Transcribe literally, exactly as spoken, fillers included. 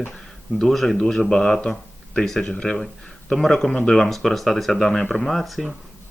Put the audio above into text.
Дуже і дуже багато тисяч гривень. Тому рекомендую вам скористатися даною промоакцією.